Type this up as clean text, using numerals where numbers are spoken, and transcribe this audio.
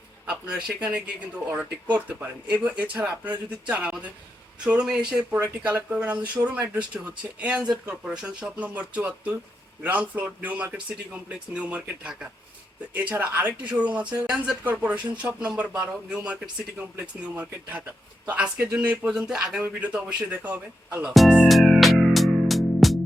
আপনারা সেখানে গিয়ে কিন্তু অর্ডারটি করতে পারেন। এবং এছাড়া আপনারা যদি চান আমাদের শোরুমে এসে প্রোডাক্টটি কালেক্ট করবেন, আমাদের শোরুম অ্যাড্রেসটি হচ্ছে ANZ corporation, shop number 74, ground floor, New Market City Complex, New Market, Dhaka. তো এছাড়া আরেকটি শোরুম আছে ANZ corporation, shop number 12, New Market City Complex, New Market, Dhaka. তো আজকের জন্য এই পর্যন্ত। আগামী ভিডিওতে অবশ্যই দেখা হবে। আল্লাহ হাফেজ।